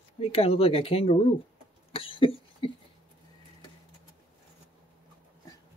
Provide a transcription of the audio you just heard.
You kind of look like a kangaroo.